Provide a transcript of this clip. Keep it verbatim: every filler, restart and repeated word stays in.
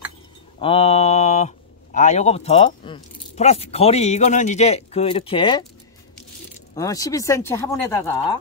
어, 아, 요거부터. 응. 플라스틱 걸이, 이거는 이제 그 이렇게 어, 십이 센티미터 화분에다가.